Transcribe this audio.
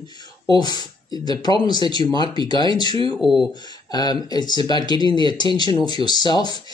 off the problems that you might be going through, or it's about getting the attention off yourself.